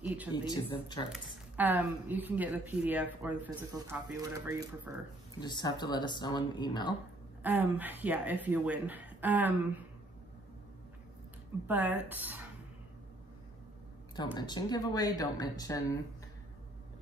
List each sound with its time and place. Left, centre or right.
0.0 s speech: centre
0.5 s speech: centre
1.1 s speech: centre
5.4 s speech: centre
7.4 s speech: centre
11.6 s speech: centre
14.1 s speech: centre